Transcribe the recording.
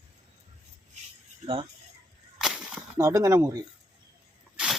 ഇതാ നടുങ്ങനെ മുറി.